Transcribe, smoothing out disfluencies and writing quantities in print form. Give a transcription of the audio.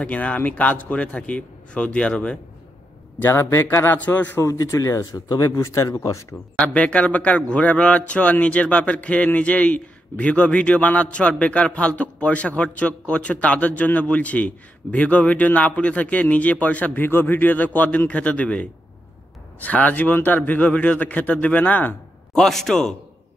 থাকি না, আমি কাজ করে থাকি সৌদি আরবে। যারা বেকার আছো সৌদি চলে আসো, তবে বুঝতে পারবে কষ্ট। আর বেকার বেকার ঘুরে বেড়াচ্ছ আর নিজের বাপের খেয়ে নিজেই ভিগো ভিডিও বানাচ্ছ আর বেকার ফালতু পয়সা খরচ করছো, তাদের জন্য বলছি, ভিগো ভিডিও না পড়ে থাকে নিজে পয়সা ভিগো ভিডিওতে কদিন খেতে দেবে? সারা জীবন তো আর ভিগো ভিডিওতে খেতে দেবে না, কষ্ট।